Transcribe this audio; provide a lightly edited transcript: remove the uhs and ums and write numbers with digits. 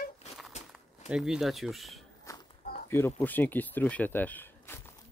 Jak widać już pióropuszniki strusie też.